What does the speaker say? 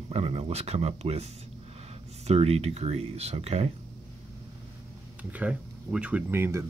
I don't know, let's come up with 30 degrees, okay? Okay, which would mean that